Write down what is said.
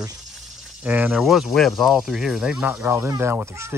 And there was webs all through here. They've knocked all them down with their stick.